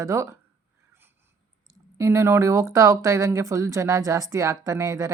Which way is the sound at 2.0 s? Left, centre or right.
Right.